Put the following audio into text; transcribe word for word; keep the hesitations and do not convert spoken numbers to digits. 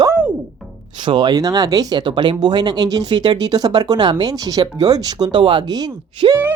Go! So ayun na nga guys, ito pala yung buhay ng engine fitter dito sa barko namin, si Chef George kung tawagin. Shit!